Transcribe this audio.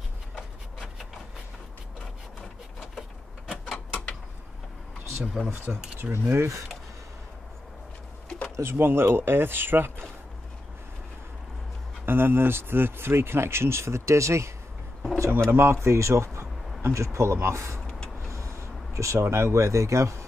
Simple enough to remove. There's one little earth strap, and then there's the three connections for the dizzy. So I'm going to mark these up and just pull them off, just so I know where they go.